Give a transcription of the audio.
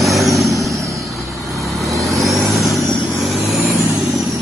(no speech)